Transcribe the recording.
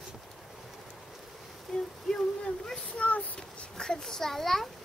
You remember snow salad?